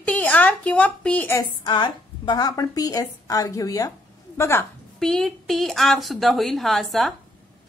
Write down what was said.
TR किंवा PSR. बघा, आपण PSR घेऊया. बघा, PTR सुद्धा होईल हा असा.